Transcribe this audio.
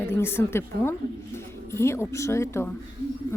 Синтепон і обшито.